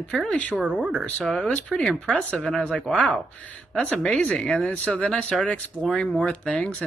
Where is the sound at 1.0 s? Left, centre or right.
Centre.